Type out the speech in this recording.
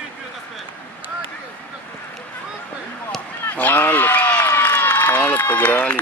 Ale pograli.